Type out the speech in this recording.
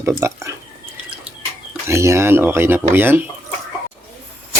Baba. Ayan, okay na po yan.